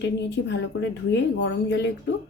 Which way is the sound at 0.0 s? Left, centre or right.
Left.